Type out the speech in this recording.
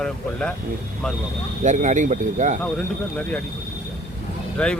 பிள்ளை, மருமகன். யாருக்குன்னு அடிங்கப்பட்டிருக்கா? ரெண்டு பேரும் நிறைய அடிபட்டு சார். டிரைவர்.